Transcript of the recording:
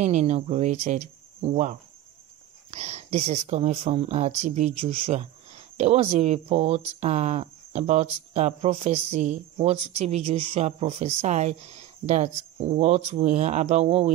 Inaugurated. Wow. This is coming from TB Joshua. There was a report about prophecy, what TB Joshua prophesied that what we.